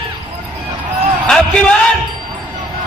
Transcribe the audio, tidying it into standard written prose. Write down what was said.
आपकी बार।